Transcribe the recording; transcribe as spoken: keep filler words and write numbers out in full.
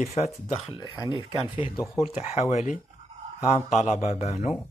فات دخل، يعني كان فيه دخول تاع حوالي، هام طلبة بانو.